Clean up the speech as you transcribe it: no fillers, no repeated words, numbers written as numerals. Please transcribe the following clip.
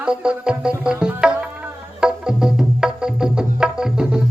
ஆசீர்வாதம் பண்ணுங்க மாமா.